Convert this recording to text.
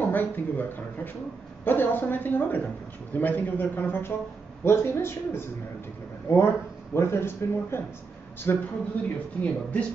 Might think of that counterfactual, but they also might think of other counterfactuals. They might think of their counterfactual, what if the administrative assistant hadn't taken the pen? Or what if there had just been more pens? So the probability of thinking about this